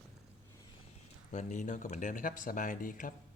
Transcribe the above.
วันนี้เนาะก็เหมือนเดิมนะครับ สบายดีครับ